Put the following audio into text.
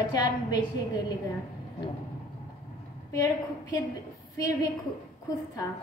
बाजार में बेचने ले गया। पेड़ फिर भी खुश था।